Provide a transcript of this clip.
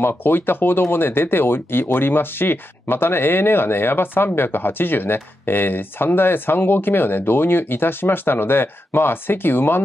こういった報道もね、出ておりますし、またね、ANA がね、エアバス380ね、3号機目をね、導入いたしましたので、席埋まん